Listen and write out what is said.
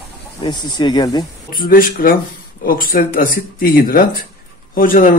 5 cc'ye geldi. 35 gram oksalit asit dihidrat. Hocaların